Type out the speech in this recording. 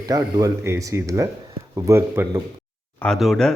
Twelve AC இதில் work பண்ணும். அதோட.